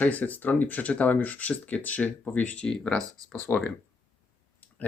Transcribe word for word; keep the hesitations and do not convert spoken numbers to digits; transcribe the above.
sześćset stron i przeczytałem już wszystkie trzy powieści wraz z posłowiem.